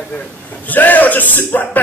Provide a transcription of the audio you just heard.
Yeah, just sit right back.